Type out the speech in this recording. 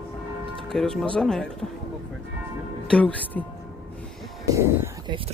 To je taky rozmazané, jak to. To je hustý. Tady v